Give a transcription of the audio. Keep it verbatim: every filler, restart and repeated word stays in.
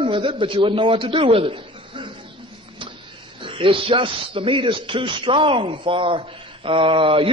With it, but you wouldn't know what to do with it. It's just the meat is too strong for uh, you.